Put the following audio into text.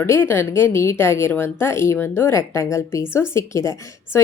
ನೋಡಿ, ನನಗೆ ನೀಟಾಗಿರುವಂಥ ಈ ಒಂದು ರೆಕ್ಟ್ಯಾಂಗಲ್ ಪೀಸು ಸಿಕ್ಕಿದೆ. ಸೊ